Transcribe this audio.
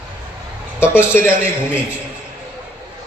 તપશ્ચર્યાની ભૂમિ છે.